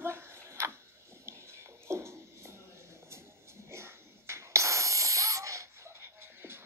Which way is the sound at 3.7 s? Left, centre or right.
Right.